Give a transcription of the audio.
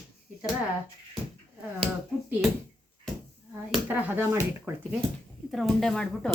ಈ ಥರ ಕುಟ್ಟಿ ಈ ಥರ ಹದ ಮಾಡಿ ಇಟ್ಕೊಳ್ತೀವಿ. ಈ ಥರ ಉಂಡೆ ಮಾಡಿಬಿಟ್ಟು.